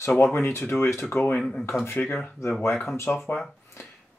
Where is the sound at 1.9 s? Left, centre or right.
Left.